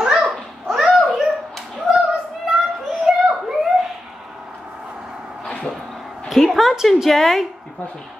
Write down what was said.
Oh no! Oh no! You almost knocked me out, man! Keep punching, Jay. Keep punching.